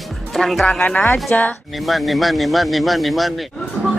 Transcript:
Terang-terangan aja. Money, money, money, money, money, money.